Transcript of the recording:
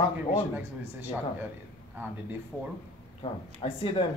Next we say shot, the day fall. Come. I see them.